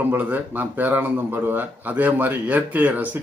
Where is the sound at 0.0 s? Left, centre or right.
Right.